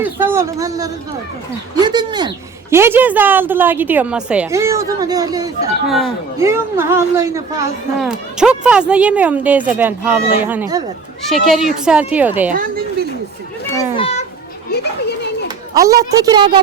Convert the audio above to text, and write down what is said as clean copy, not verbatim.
Sağ olun, Allah razı olsun. Yedin mi? Yiyeceğiz daha, aldılar gidiyorum masaya. İyi o zaman öyleyse. Ha. Yiyor mu havlayını fazla? Ha. Çok fazla yemiyorum teyze ben havlayı hani. Evet. Şekeri yükseltiyor diye. Kendin biliyorsun. Ha. Allah tekrar.